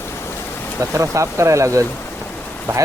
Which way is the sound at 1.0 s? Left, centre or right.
Right.